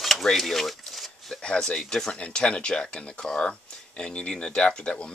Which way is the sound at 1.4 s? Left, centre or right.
Centre.